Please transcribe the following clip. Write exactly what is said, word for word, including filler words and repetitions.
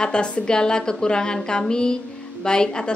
Atas segala kekurangan kami, baik atas